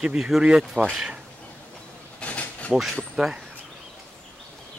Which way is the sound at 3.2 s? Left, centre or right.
Centre.